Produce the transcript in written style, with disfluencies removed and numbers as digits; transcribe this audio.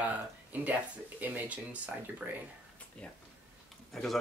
in-depth image inside your brain. Yeah.